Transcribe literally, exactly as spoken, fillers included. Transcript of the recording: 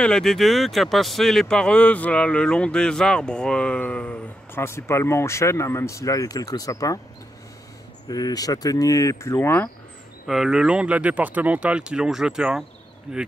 La D D E qui a passé les pareuses là, le long des arbres, euh, principalement en chêne, hein, même si là il y a quelques sapins, et châtaigniers plus loin, euh, le long de la départementale qui longe le terrain et